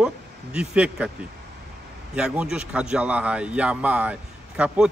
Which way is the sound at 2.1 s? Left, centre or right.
Centre.